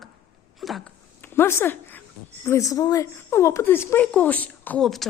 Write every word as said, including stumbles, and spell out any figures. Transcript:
Ну так, ми все визвали. Ну, о, подивись, ми якогось хлопця.